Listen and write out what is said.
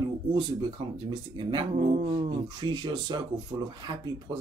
You will also become optimistic, and that will increase your circle full of happy, positive.